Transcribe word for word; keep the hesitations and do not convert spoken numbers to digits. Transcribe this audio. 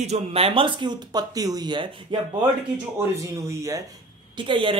जो मैमल्स की उत्पत्ति हुई है या बर्ड की जो ओरिजिन हुई है, ठीक है, या।